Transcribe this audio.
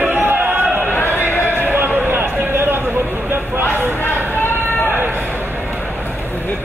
Keep that underhook, keep that pressure.